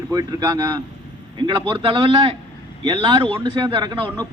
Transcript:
போயிட்டு இருக்காங்க. எங்களை பொறுத்த அளவில் எல்லாரும் ஒன்று சேர்ந்து இறக்கணும், ஒன்றும்.